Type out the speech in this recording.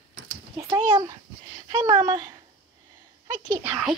Yes, I am. Hi, Mama. Hi, Hi,